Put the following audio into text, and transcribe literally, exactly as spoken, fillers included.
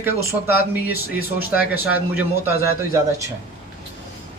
कि उस वक्त आदमी ये ये सोचता है कि शायद मुझे मौत आ जाए तो ये ज़्यादा अच्छा है।